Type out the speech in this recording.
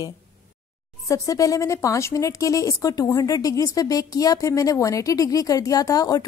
सबसे पहले मैंने 5 मिनट के लिए इसको 200 डिग्रीज पे बेक किया, फिर मैंने 180 डिग्री कर दिया था और।